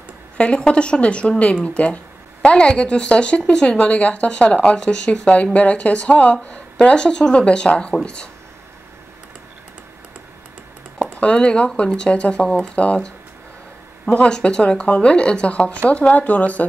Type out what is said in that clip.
خیلی خودش رو نشون نمی‌ده. ولی اگه دوست داشتید می‌تونید با نگه داشتن Alt و شیفت و این bracket ها brush تون رو بچرخونید. خب، حالا نگاه کنید چه اتفاق افتاد. موهاش به طور کامل انتخاب شد و درست.